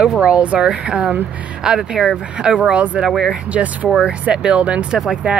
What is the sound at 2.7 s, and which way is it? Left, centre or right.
Speech, right.